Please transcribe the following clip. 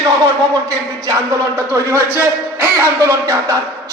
নগর ভবন কেন্দ্রিক যে আন্দোলনটা তৈরি হয়েছে, এই আন্দোলনকে তার।